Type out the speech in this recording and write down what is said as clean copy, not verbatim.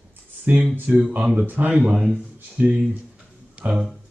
seemed to, on the timeline, she